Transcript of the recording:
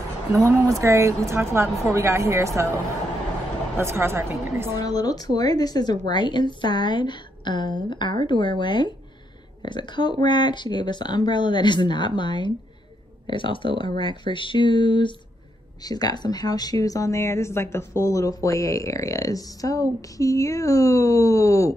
And the woman was great. We talked a lot before we got here, so let's cross our fingers. Going on a little tour. This is right inside of our doorway. There's a coat rack. She gave us an umbrella that is not mine. There's also a rack for shoes. She's got some house shoes on there. This is like the full little foyer area. It's so cute.